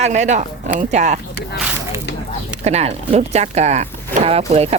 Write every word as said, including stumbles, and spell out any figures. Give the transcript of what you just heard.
างได้เนาะน้องจ่า ขนาดรถจักรกะถ้าว่าเผยขับ.